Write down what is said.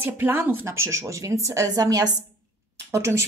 Planów na przyszłość, więc zamiast o czymś